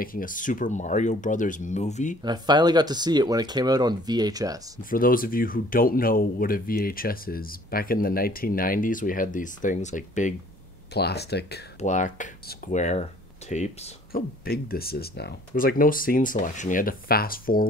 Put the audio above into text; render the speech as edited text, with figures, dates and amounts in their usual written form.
Making a Super Mario Brothers movie. And I finally got to see it when it came out on VHS. And for those of you who don't know what a VHS is, back in the 1990s we had these things like big plastic black square tapes. Look how big this is now. There's like no scene selection. You had to fast forward.